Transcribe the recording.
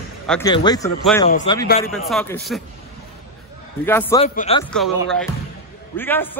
I can't wait to the playoffs. Everybody been talking shit. We got something for Esco, though, right? We got